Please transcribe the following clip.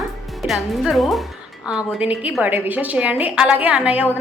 మీరందరూ వదినికి birthday wishes చేయండి. అలాగే అన్నయ్య వదిన.